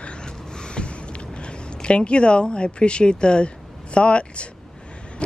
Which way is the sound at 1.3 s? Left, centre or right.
Centre.